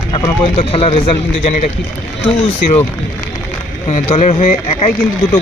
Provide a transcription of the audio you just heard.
এখনও পর্যন্ত খেলার রেজাল্ট কিন্তু জানিয়ে রাখি 2-0। দলের হয়ে একাই কিন্তু দুটো।